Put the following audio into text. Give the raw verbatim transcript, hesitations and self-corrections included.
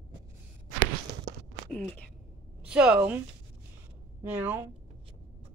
Okay. So, now,